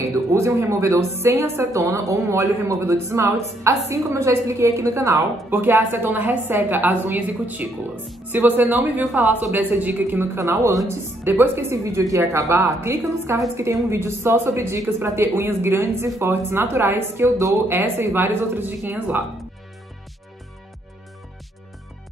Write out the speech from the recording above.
Use um removedor sem acetona ou um óleo removedor de esmaltes, assim como eu já expliquei aqui no canal, porque a acetona resseca as unhas e cutículas. Se você não me viu falar sobre essa dica aqui no canal antes, depois que esse vídeo aqui acabar, clica nos cards que tem um vídeo só sobre dicas para ter unhas grandes e fortes naturais, que eu dou essa e várias outras diquinhas lá.